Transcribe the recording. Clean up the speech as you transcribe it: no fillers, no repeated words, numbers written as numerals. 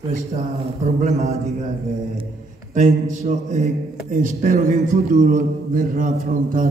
Questa problematica che penso e spero che in futuro verrà affrontata.